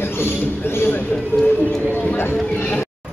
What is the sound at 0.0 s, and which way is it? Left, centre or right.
A man's voice, left.